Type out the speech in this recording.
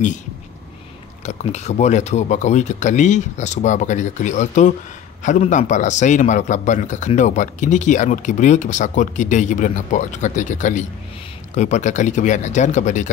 Ngi. Katkum ki khubor la ïathuh ba kawei ka kali la suba ba ka dei ka kali Alto haduh mynta ym pat la sei namar ba ka la ban ka khyndew bad kine ki arngut ki briew kiba sahkut ki dei kiba don hapoh jong katei ka kali. Kawei pat ka kali kaba ïaid hajan kaba dei ka